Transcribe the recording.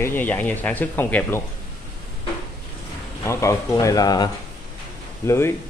Kiểu như dạng như sản xuất không kịp luôn. Đó, còn khu này là lưới.